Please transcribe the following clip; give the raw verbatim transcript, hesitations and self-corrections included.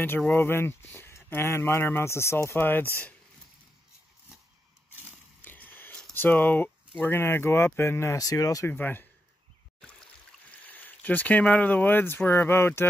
Interwoven and minor amounts of sulfides. So we're gonna go up and uh, see what else we can find. Just came out of the woods. We're about uh,